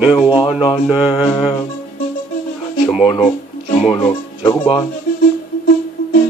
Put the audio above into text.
Newanane. Chimunhu, chimunhu chekubaya.